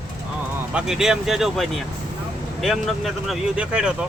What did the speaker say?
હા, બાકી ડેમ છે જો ભાઈ, ત્યાં ડેમનો મેં તમને વ્યૂ દેખાડ્યો હતો.